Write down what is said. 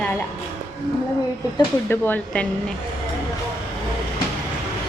നമ്മളെ വീട്ടിലത്തെ ഫുഡ് പോലെ തന്നെ.